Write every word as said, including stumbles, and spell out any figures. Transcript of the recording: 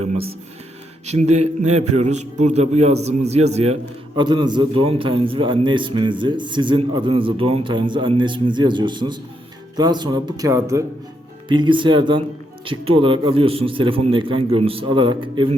Şimdi ne yapıyoruz? Burada bu yazdığımız yazıya adınızı, doğum tarihinizi ve anne isminizi, sizin adınızı, doğum tarihinizi, anne isminizi yazıyorsunuz. Daha sonra bu kağıdı bilgisayardan çıktı olarak alıyorsunuz. Telefonun ekran görüntüsü alarak evin